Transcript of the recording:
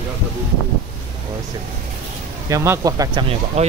Oh, sip. Yang ma kuah kacangnyo, Pak? Oh,